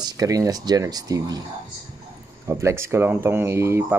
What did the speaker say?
Carinas Genrix TV. O, flex ko lang tong.